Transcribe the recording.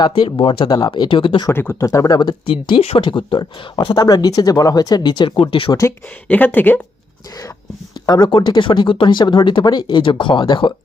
জাতির মর্যাদা লাভ, এটিও কিন্তু সঠিক উত্তর। তার মানে আমাদের তিনটি সঠিক উত্তর। অর্থাৎ আমরা নিচে যে বলা হয়েছে নিচের কোনটি সঠিক, এখান থেকে আমরা কোনটিকে সঠিক উত্তর হিসেবে ধরে নিতে পারি? এই যে ঘ, দেখো।